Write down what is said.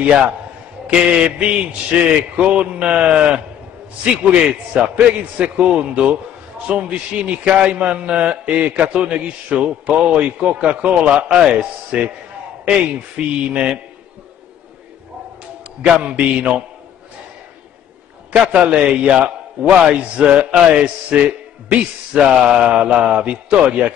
Che vince con sicurezza. Per il secondo sono vicini Cayman e Catone Risciò, poi Coca-Cola AS e infine Gambino. Cataleya Wise AS bissa la vittoria.